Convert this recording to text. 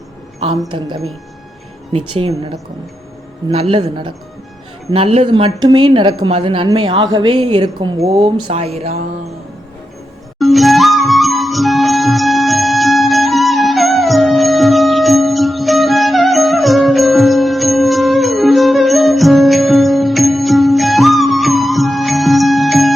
ஆம் தங்கமே, நிச்சயம் நடக்கும். நல்லது நடக்கும். நல்லது மட்டுமே நடக்கும். அது நன்மையாகவே இருக்கும். ஓம் சாய்ராம்.